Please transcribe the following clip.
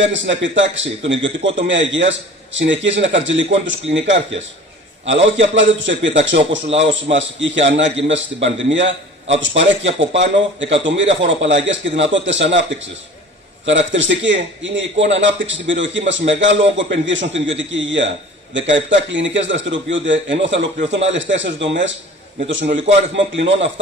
Κυβέρνηση να επιτάξει τον ιδιωτικό τομέα υγείας, συνεχίζει να χαρτζηλικώνει τους κλινικάρχες. Αλλά όχι απλά δεν τους επίταξε όπως ο λαός μας είχε ανάγκη μέσα στην πανδημία, αλλά τους παρέχει από πάνω εκατομμύρια φοροαπαλλαγές και δυνατότητες ανάπτυξης. Χαρακτηριστική είναι η εικόνα ανάπτυξης στην περιοχή μας, μεγάλο όγκο επενδύσεων στην ιδιωτική υγεία. 17 κλινικές δραστηριοποιούνται, ενώ θα ολοκληρωθούν άλλες 4 δομές με το συνολικό αριθμό κλινών να φτάνει.